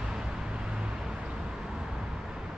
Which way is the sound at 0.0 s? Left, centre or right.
Centre.